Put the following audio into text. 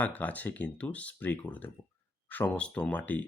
গাছে কিন্তু স্প্রে করে দেব। সমস্ত মাটি।